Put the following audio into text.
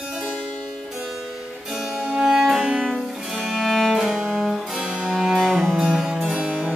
(no speech)